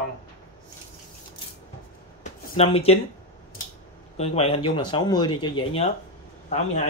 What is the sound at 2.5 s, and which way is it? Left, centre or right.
Speech, left.